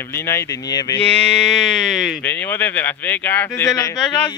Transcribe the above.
Neblina y de nieve. Yeah. Venimos desde Las Vegas. Desde Las Vegas.